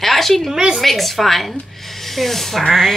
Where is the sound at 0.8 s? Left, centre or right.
Centre.